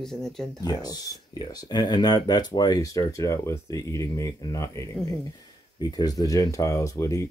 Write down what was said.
And the Gentiles. Yes, yes. And that's why he starts it out with the eating meat and not eating meat. Because the Gentiles would eat